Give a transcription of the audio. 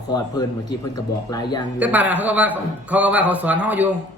คอร์สเพิ่นเมื่อกี้เพิ่นก็บอกหลายอย่างอยู่ แต่ป่านนั้นเขาก็ว่าเขาสอนเฮาอยู่